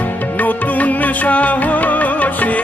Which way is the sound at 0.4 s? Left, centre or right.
Left.